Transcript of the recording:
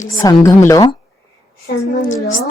సంఘములో. సంఘములో.